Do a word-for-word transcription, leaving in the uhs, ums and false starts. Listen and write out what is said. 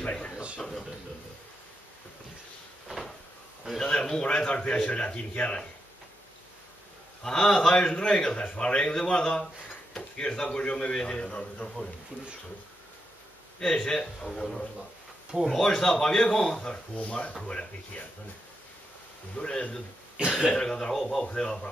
Edhe mura e thash pja që latin kjerë. Aha, tha ishtë në rregull, thash, çfarë rregull dhe marrë, tha. S'kish tha kurgjo me veti. E që, Po, po është tha, pa vje konë, thash, po marrë, dole për kjerë, thënë. Dole, tre katër hopa, u ktheva.